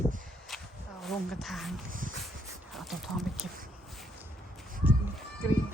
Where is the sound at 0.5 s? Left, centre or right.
Centre.